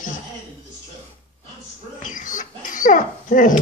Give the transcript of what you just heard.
I had into this truck. I'm screwed. Bankrupt.